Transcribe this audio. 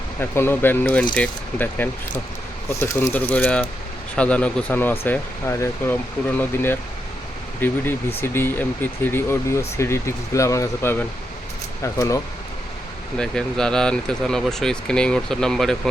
এখনও brand new intact. দেখেন কত সুন্দর করে সাজানো গোছানো আছে। আর এরকম পুরোনো দিনের DVD, VCD, MP3, audio CD ডিস্কগুলো আমার কাছে পাবেন এখনও। দেখেন, যারা নিতে চান অবশ্যই স্ক্রিনে এই মুহূর্তের নাম্বারে ফোন।